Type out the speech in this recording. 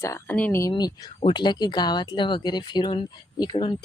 आणि नेहमी उठलं की गावातलं वगैरे फिरून इकडून.